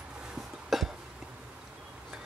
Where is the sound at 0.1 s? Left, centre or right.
Centre.